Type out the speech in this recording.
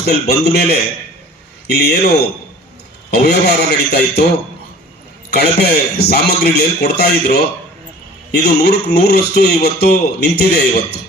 ಬಂದ ಮೇಲೆ ಇಲ್ಲಿ ಏನು ಅವ್ಯವಹಾರ ನಡೀತಾ ಇತ್ತು, ಕಳಪೆ ಸಾಮಗ್ರಿಗಳೇನು ಕೊಡ್ತಾ ಇದ್ರು, ಇದು 100ಕ್ಕೆ 100ರಷ್ಟು ಇವತ್ತು ನಿಂತಿದೆ ಇವತ್ತು.